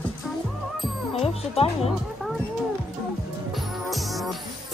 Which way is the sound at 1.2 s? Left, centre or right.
Centre.